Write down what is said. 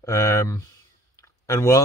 And well,